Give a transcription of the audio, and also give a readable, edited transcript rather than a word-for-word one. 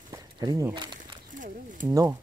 Cariño. No.